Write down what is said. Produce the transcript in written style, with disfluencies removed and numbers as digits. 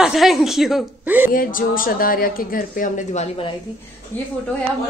Thank you. ये जो श्रद्धा आर्या के घर पे हमने दिवाली मनाई थी, ये फोटो है हम।